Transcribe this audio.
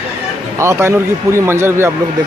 ताइनूर की पूरी मंजर भी आप लोग देख।